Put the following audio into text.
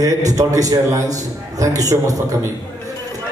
Head, Turkish Airlines, thank you so much for coming.